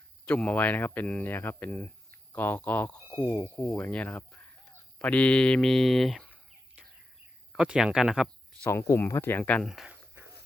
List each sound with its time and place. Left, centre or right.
0.3 s speech: left
3.3 s speech: left
5.0 s a sound: centre
5.6 s speech: centre
7.5 s speech: centre
8.7 s speech: left